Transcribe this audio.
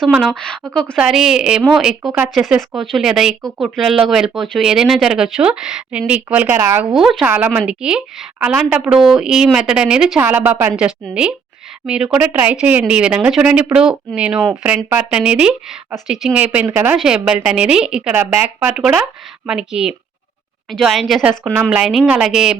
మనం ఒక్కొక్కసారి ఏమో ఎక్కువ కట్ చేసేసుకోవచ్చు, లేదా ఎక్కువ కుట్లల్లోకి వెళ్ళిపోవచ్చు, ఏదైనా జరగచ్చు. రెండు ఈక్వల్గా రావు చాలామందికి. అలాంటప్పుడు ఈ మెథడ్ అనేది చాలా బాగా పనిచేస్తుంది. మీరు కూడా ట్రై చేయండి ఈ విధంగా. చూడండి, ఇప్పుడు నేను ఫ్రంట్ పార్ట్ అనేది స్టిచ్చింగ్ అయిపోయింది కదా, షేప్ బెల్ట్ అనేది. ఇక్కడ బ్యాక్ పార్ట్ కూడా మనకి జాయిన్ చేసేసుకున్నాం లైనింగ్ అలాగే.